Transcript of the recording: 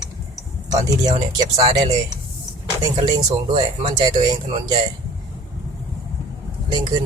ตอนที่เลี้ยวเนี่ยเก็บซ้ายได้เลย เร่งคันเร่งสูงด้วย มั่นใจตัวเองถนนใหญ่ เร่งขึ้น